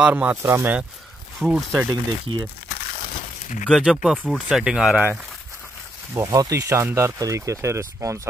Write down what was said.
मात्रा में fruit setting देखिए, गजब का फ्रूट सेटिंग आ रहा है, बहुत ही शानदार तरीके से रिस्पॉन्स।